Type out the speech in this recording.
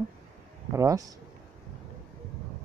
Раз.